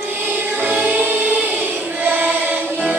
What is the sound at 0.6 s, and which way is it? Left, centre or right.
Music, right.